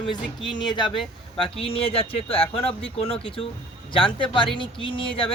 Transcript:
Music কী নিয়ে যাবে বা কী নিয়ে যাচ্ছে। তো এখন অবধি কোনো কিছু জানতে পারিনি কি নিয়ে যাবে।